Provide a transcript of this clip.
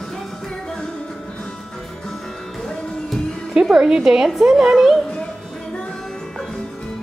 Cooper, are you dancing, honey?